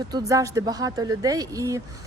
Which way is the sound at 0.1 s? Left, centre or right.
Centre.